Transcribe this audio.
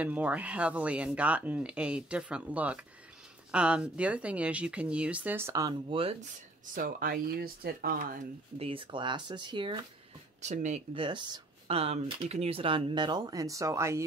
More heavily and gotten a different look. The other thing is you can use this on woods. So I used it on these glasses here to make this. You can use it on metal, and so I